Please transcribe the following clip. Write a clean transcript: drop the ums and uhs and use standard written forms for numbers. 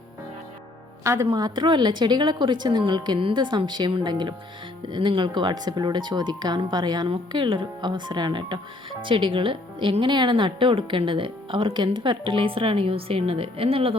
അത് മാത്രമല്ല, ചെടികളെക്കുറിച്ച് നിങ്ങൾക്ക് എന്ത് സംശയമുണ്ടെങ്കിലും നിങ്ങൾക്ക് വാട്സപ്പിലൂടെ ചോദിക്കാനും പറയാനും ഒക്കെയുള്ളൊരു അവസരമാണ് കേട്ടോ. ചെടികൾ എങ്ങനെയാണ് നട്ടു കൊടുക്കേണ്ടത്, അവർക്ക് എന്ത് ഫെർട്ടിലൈസറാണ് യൂസ് ചെയ്യുന്നത് എന്നുള്ളതൊക്കെ.